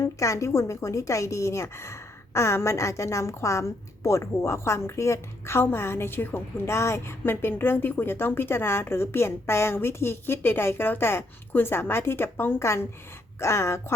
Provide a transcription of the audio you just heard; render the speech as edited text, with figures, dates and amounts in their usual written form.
การที่คุณเป็นคนที่ใจดีเนี่ย มันอาจจะนำความปวดหัวความเครียดเข้ามาในชีวิตของคุณได้ มันเป็นเรื่องที่คุณจะต้องพิจารณาหรือเปลี่ยนแปลงวิธีคิดใด ๆ ก็แล้วแต่คุณสามารถที่จะป้องกัน